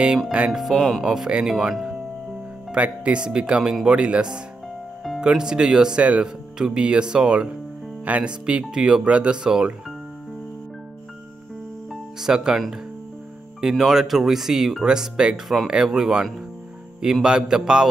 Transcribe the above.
Name and form of anyone. Practice becoming bodiless. Consider yourself to be a soul and speak to your brother soul. Second, in order to receive respect from everyone, imbibe the power.